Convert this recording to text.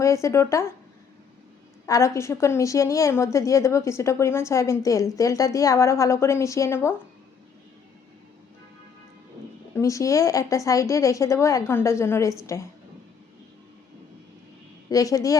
হয়েছে ডোটা। আরও কিছুক্ষণ মিশিয়ে নিয়ে এর মধ্যে দিয়ে দেবো কিছুটা পরিমাণ সয়াবিন তেল। তেলটা দিয়ে আবারও ভালো করে মিশিয়ে নেব। মিশিয়ে একটা সাইডে রেখে দেবো 1 ঘন্টার জন্য রেস্টে রেখে দিয়ে।